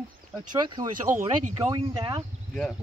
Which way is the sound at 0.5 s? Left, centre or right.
Centre.